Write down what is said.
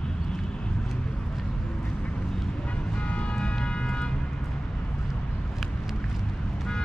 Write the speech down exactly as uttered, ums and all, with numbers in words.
(no speech)